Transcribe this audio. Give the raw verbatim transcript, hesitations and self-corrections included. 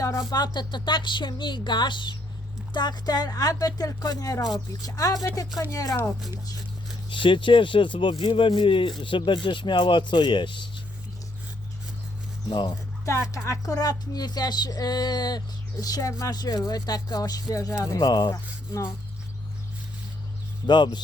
Do roboty to tak się migasz, tak ten, aby tylko nie robić, aby tylko nie robić. Się cieszę, złowiłem i że będziesz miała co jeść. No. Tak, akurat mi, wiesz, yy, się marzyły taka świeża rybka. No. No. Dobrze.